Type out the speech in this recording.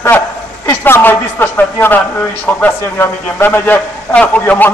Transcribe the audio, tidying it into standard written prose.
István majd biztos, mert nyilván ő is fog beszélni, amíg én bemegyek, el fogja mondani.